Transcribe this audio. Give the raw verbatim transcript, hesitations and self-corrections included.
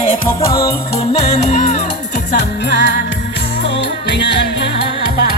พบร้องคืนนั้น สุขสำราญพบในงานผ้าป่า